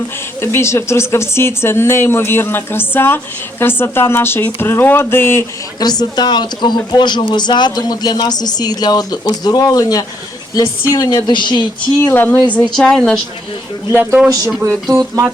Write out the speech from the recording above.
Тим більше в Трускавці це неймовірна краса, красота нашої природи, красота такого Божого задуму для нас усіх, для оздоровлення, для зцілення душі і тіла. Ну і, звичайно ж, для того, щоб тут мати.